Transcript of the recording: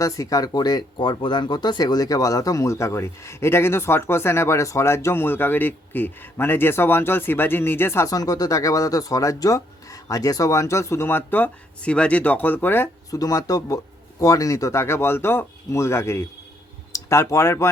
স্বীকার করে কর প্রদান করতো, সেগুলিকে বলা হতো মুলকাগিরি। এটা কিন্তু শর্ট কোশ্চেন এবারে, স্বরাজ্য মুলকাগিরি কী? মানে যেসব অঞ্চল শিবাজি নিজে শাসন করতো তাকে বলা হতো স্বরাজ্য, আর যেসব অঞ্চল শুধুমাত্র শিবাজি দখল করে শুধুমাত্র কর নিত তাকে বলতো মুলকাগিরি। তারপরের পয়েন্ট।